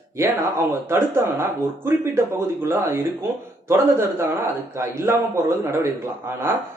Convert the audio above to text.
ஏன்னா அவங்க தடுத்தாங்கன்னா ஒரு குறிப்பிட்ட பகுதிக்குள்ள அது இருக்கும். தொடர்ந்து தடுத்தாங்கன்னா அது இல்லாம போற அளவுக்கு நடவடிக்கை எடுக்கலாம். ஆனா